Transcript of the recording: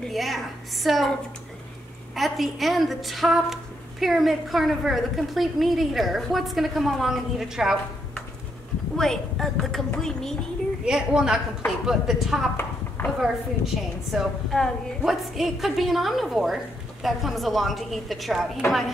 Yeah. So at the end, the top pyramid carnivore, the complete meat eater, what's going to come along and eat a trout? Wait, the complete meat eater? Yeah, well, not complete, but the top of our food chain. So it could be an omnivore that comes along to eat the trout. He might